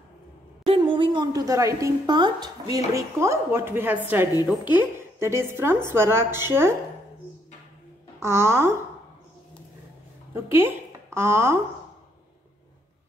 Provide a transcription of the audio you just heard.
Then moving on to the writing part, we'll recall what we have studied. Okay, that is from Swarakshar A, okay, A.